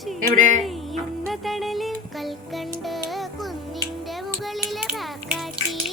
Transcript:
എവിടെ? കൽക്കണ്ട് കുന്നിന്റെ മുകളിലെ കാക്കാച്ചി.